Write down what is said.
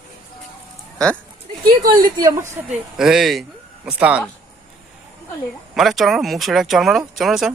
হ্যাঁ? কি করলি তুই আমার সাথে? এই মুস্তান, মারো এক চড় মারো, মুখ সেটা এক চড় মারো, চড় মারো, চড়।